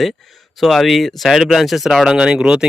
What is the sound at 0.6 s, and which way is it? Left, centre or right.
Speech, centre.